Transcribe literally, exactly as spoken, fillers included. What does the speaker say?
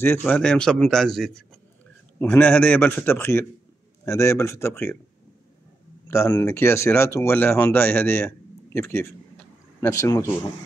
الزيت، وهذا مصب نتاع الزيت. وهنا هذا بلف التبخير، هذا بلف التبخير تاع الكيا سيراتو ولا هونداي، هذه كيف كيف نفس الموتور.